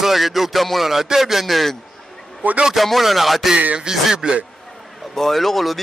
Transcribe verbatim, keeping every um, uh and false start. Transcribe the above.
Esalaka docteur amonana te bien ndeni po docteur amonanaka te, invisible. Bon, eloko olobi.